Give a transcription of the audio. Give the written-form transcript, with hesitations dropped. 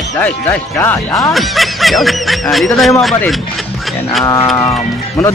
Isda, isda, isda. Yan. Yan. Dito tayo mga kapatid. Yan, manood.